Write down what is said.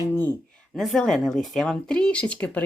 Ні, не зелене листя, я вам трішечки.